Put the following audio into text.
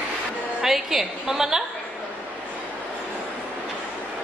Ayo ke, mama na?